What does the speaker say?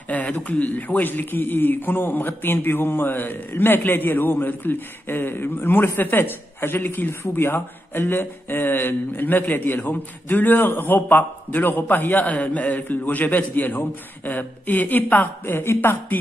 هذوك الحوايج اللي كيكونوا مغطيين بهم الماكلة ديالهم، هذوك الملففات، حاجة اللي كيلفوا بها الماكلة ديالهم. De leur repas، de leur repas هي الوجبات ديالهم. Éparpillés.